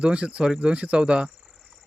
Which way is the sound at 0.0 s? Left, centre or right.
Right.